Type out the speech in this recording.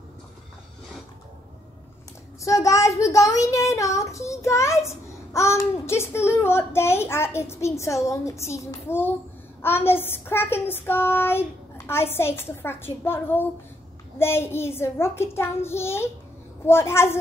So guys, we're going Anarki, guys. Just a little update. It's been so long, it's season 4. There's a crack in the sky. I say it's the fractured butthole. There is a rocket down here. What has